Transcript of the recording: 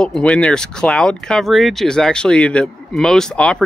When there's cloud coverage is actually the most opportune.